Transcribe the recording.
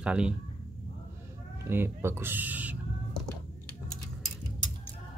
Sekali. Ini bagus.